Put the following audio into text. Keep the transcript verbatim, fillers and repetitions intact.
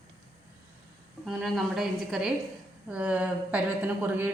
അങ്ങനെ നമ്മുടെ ഇഞ്ചിക്കറി പരുവത്തിന് കുറുകി.